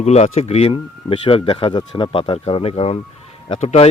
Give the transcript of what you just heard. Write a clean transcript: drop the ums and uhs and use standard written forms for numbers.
গুলো আছে গ্রিন, বেশিরভাগ দেখা যাচ্ছে না পাতার কারণে, কারণ এতটাই।